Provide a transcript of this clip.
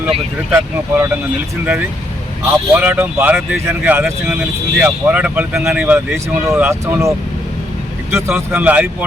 ఒక చరిత్రాత్మక పోరాటంగా నిలిచింది. అది ఆ పోరాటం భారతదేశానికి ఆదర్శంగా నిలిచింది. ఆ పోరాట ఫలితంగానే ఇవాళ దేశంలో, రాష్ట్రంలో విద్యుత్ సంస్కరణలు ఆగిపోవడం.